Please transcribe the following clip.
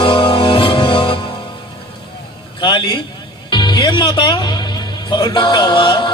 ఖాళీ ఏం మాత పలుకవా?